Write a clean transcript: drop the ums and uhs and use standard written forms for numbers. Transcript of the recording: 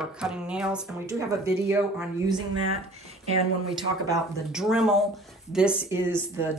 Cutting nails, and we do have a video on using that. And when we talk about the Dremel, this is the